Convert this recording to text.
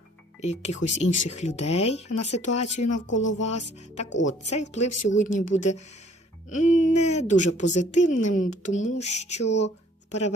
якихось інших людей на ситуацію навколо вас. Так от, цей вплив сьогодні буде не дуже позитивним, тому що в